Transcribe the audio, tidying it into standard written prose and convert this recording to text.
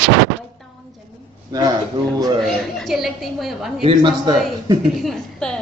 បៃតងអញ្ចឹង ណាគ្រូ ជាលើកទី1របស់ Green Master Green Master។